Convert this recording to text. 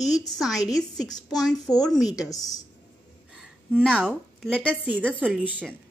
Each side is 6.4 meters. Now let us see the solution.